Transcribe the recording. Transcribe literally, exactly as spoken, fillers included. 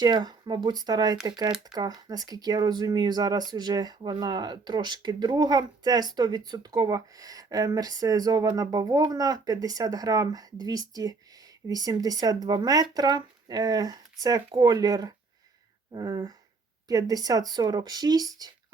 Ще, мабуть, стара етикетка, наскільки я розумію, зараз вже вона трошки друга. Це сто відсотків мерсеризована бавовна, п'ятдесят грам, двісті вісімдесят два метра. Це колір п'ятдесят сорок шість.